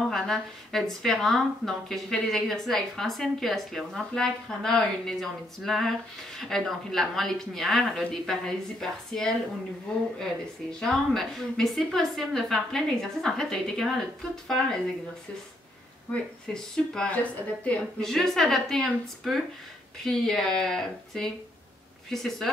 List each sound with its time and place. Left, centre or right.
0.1 s speech: centre
16.1 s speech: centre
17.1 s a woman's voice: centre
18.0 s speech: centre